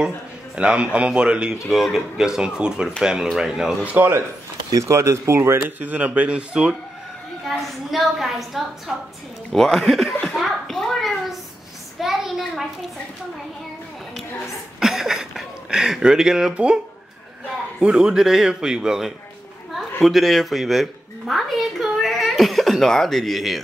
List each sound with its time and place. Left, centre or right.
0.6 s speech: centre
3.8 s speech: centre
4.6 s speech: right
5.8 s speech: centre
7.4 s a woman's voice: centre
12.0 s a sound: centre
14.1 s a woman's voice: centre